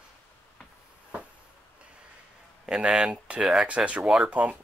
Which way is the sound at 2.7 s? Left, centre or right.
Centre.